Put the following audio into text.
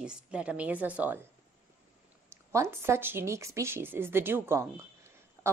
That amaze us all. One such unique species is the dugong, a